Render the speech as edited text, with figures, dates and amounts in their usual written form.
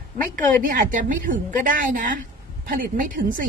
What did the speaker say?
ไม่เกินนี่อาจจะไม่ถึงก็ได้นะ ผลิตไม่ถึง